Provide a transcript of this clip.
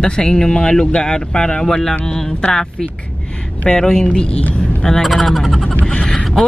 Sa inyong mga lugar para walang traffic. Pero hindi eh. Talaga naman.